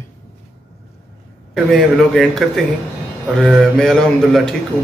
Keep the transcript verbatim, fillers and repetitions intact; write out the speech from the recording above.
में vlog and करते हैं और मैं अल्हम्दुलिल्लाह ठीक हूँ।